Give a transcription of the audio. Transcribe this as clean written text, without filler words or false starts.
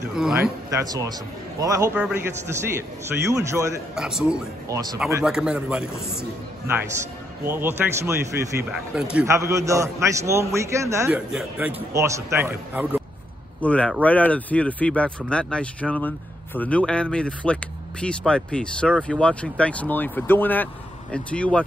Do, right? That's awesome. Well, I hope everybody gets to see it. So you enjoyed it. Absolutely. Awesome. I would recommend everybody goes to see it. Nice. Well, thanks a million for your feedback. Thank you. Have a good, nice long weekend, then. Yeah, thank you. Awesome. Thank you. Have a good Look at that. Right out of the theater feedback from that nice gentleman for the new animated flick, Piece by Piece. Sir, if you're watching, thanks a million for doing that. And to you watching,